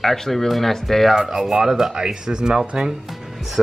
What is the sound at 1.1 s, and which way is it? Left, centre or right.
Speech, right.